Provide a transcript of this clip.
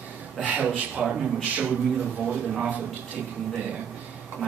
The hellish partner which showed me the void and offered to take me there.